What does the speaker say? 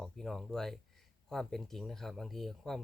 บอกพี่น้องด้วยความเป็นจริงนะครับ บางทีความ